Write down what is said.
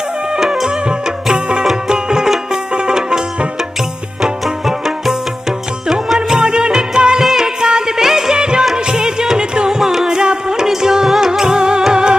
তোমার মরণ কালে কাঁদবে যেজন, সেজন তোমার আপন জন।